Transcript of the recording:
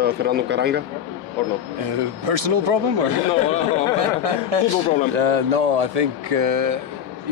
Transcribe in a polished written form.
Fernando Karanga or not? Personal problem or? No, football problem. No, I think.